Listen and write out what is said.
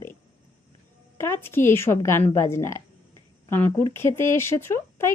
কাজ কি এইসব গান বাজনায়? কাঁকুড় খেতে এসেছো তাই।